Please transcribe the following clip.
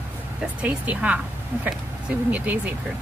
That's tasty, huh? Okay, see if we can get Daisy a prune.